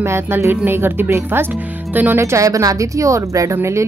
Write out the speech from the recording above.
मैं इतना लेट नहीं करती ब्रेकफास्ट। तो इन्होंने चाय बना दी थी और ब्रेड हमने ले।